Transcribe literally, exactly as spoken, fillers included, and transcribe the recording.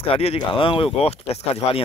Pescaria de galão, eu gosto de pescar de varinha.